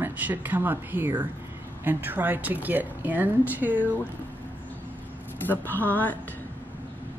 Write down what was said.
It should come up here and try to get into the pot.